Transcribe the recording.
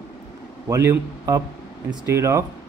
Volume up instead of.